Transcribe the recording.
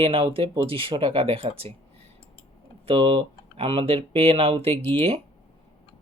নাউতে 2500 টাকা দেখাচ্ছে। তো আমাদের পে নাউতে গিয়ে।